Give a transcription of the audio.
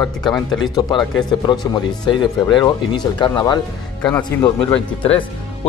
Prácticamente listo para que este próximo 16 de febrero inicie el carnaval Kanasín 2023.